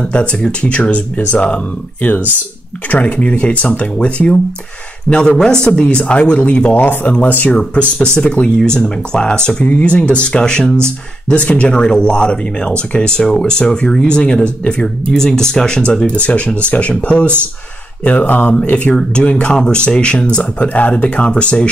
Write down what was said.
That's if your teacher is trying to communicate something with you. Now, the rest of these I would leave off unless you're specifically using them in class. So if you're using discussions, this can generate a lot of emails. Okay, so if you're using it, if you're using discussions, I do discussion, discussion posts. If you're doing conversations, I put added to conversations.